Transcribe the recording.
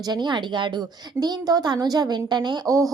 అడిగాడు. దీంతో తనుజ వెంటనే ఓహో.